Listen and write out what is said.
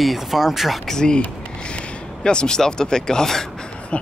The Farmtruck Z. Got some stuff to pick up.